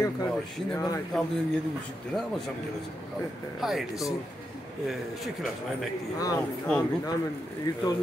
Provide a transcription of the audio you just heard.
Şimdi ben alıyorum 7,5 lira ama zam gelecek bakalım. Hayırlısı. Şükür olsun emekli olduk. Amin, amin.